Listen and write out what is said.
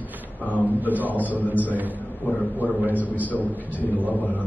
But to also then say, what are ways that we still continue to love one another?